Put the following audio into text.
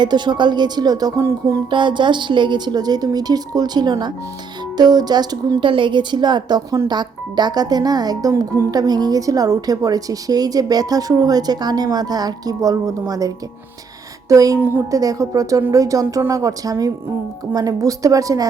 এত সকাল গেছিলো, তখন ঘুমটা জাস্ট লেগেছিলো, যেহেতু মিঠির স্কুল ছিল না, তো জাস্ট ঘুমটা লেগেছিলো। আর তখন ডাকাতে না একদম ঘুমটা ভেঙে গেছিলো আর উঠে পড়েছি। সেই যে ব্যথা শুরু হয়েছে কানে মাথায়, আর কি বলবো তোমাদেরকে। তো এই মুহূর্তে দেখো প্রচণ্ডই যন্ত্রণা করছে, আমি মানে বুঝতে পারছি না।